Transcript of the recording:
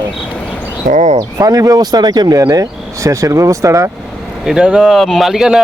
ও, পানির ব্যবস্থাটা কেমনি আনে, শেষের ব্যবস্থাটা? এটা তো মালিকানা।